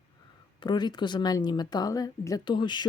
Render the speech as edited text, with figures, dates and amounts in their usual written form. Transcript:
Про рідкоземельні метали для того, щоб